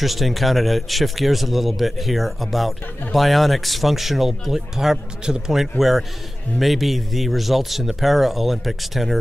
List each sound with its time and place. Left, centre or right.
0.0 s a man's voice: centre